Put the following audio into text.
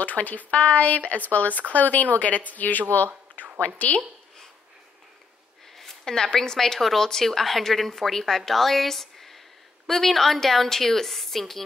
25, as well as clothing will get its usual 20. And that brings my total to $145. Moving on down to sinking